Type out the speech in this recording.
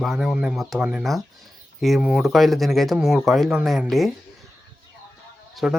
బాగానే ఉన్నాయి మొత్తం అన్నీ. ఈ 3 కాయిలు దీనికైతే 3 కాయిలు ఉన్నాయండి. చూడండి.